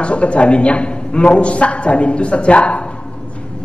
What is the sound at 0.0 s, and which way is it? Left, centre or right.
A woman's voice, left.